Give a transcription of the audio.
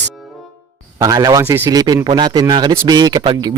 Pangalawang sisilipin po natin mga kaditsby kapag